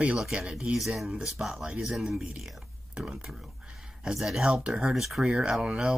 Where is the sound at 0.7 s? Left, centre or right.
Centre.